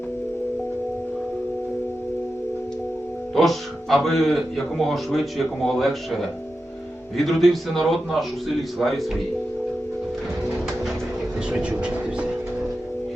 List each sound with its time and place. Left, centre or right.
3.3 s speech: centre
7.2 s speech: centre
11.5 s speech: centre